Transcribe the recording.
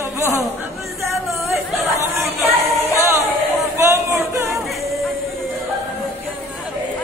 Babam burada. Babam burada.